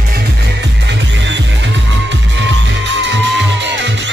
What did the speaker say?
(no speech)